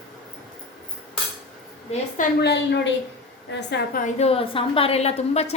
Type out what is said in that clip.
ದೇವಸ್ಥಾನಗಳಲ್ಲಿ ನೋಡಿ, ಇದು ಸಾಂಬಾರೆಲ್ಲ ತುಂಬ.